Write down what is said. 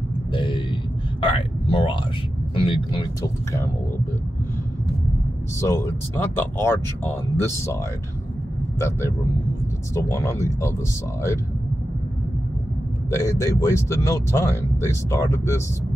All right, Mirage. Let me tilt the camera a little bit. So it's not the arch on this side that they removed. It's the one on the other side. They wasted no time. They started this.